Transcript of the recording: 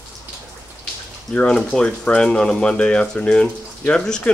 Your unemployed friend on a Monday afternoon. Yeah, I'm just